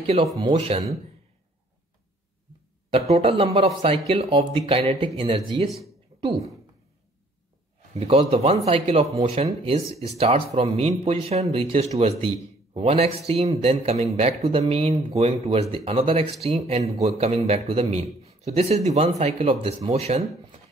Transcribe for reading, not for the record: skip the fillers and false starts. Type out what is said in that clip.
Cycle of motion, the total number of cycle of the kinetic energy is 2, because the one cycle of motion is starts from mean position, reaches towards the one extreme, then coming back to the mean, going towards the another extreme and coming back to the mean. So this is the one cycle of this motion.